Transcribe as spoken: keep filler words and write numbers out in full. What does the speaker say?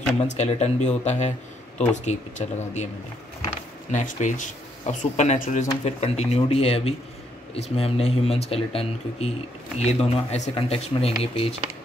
Human skeleton भी होता है, तो उसकी एक पिक्चर लगा दी है मैंने। नेक्स्ट पेज, अब सुपर नेचुरलिज्म फिर कंटिन्यूड ही है अभी। इसमें हमने ह्यूमन स्केलेटन, क्योंकि ये दोनों ऐसे कंटेक्स्ट में रहेंगे पेज।